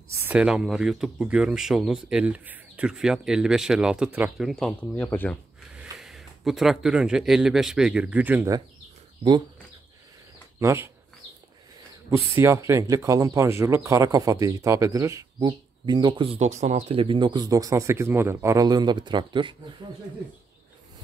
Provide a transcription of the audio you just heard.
Selamlar YouTube. Bu görmüş olduğunuz 50, Türk Fiat 5556 traktörün tanıtımını yapacağım. Bu traktör önce 55 beygir gücünde. Bu siyah renkli kalın panjurlu kara kafa diye hitap edilir. Bu 1996 ile 1998 model aralığında bir traktör. 98.